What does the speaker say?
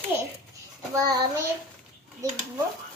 এবার আমি দেখবো।